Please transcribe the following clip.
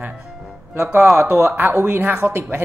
แล้วก็ตัว ROV นะฮะเขาติดไว้ให้